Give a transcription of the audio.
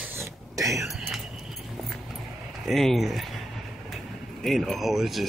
Damn. Ain't no hole, it's just.